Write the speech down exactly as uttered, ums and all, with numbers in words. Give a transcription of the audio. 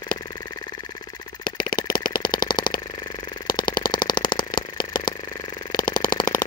(no speech)